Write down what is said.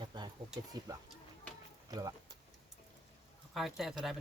จักได้ 60-70 หรอ หรือว่า เขาขายแก้เท่าใด